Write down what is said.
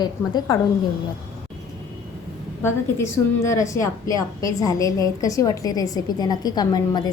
प्लेटमध्ये काढून घेऊयात. बघा किती सुंदर असे आपले आप्पे झालेले आहेत. कशी वाटली रेसिपी ते नक्की कमेंटमध्ये.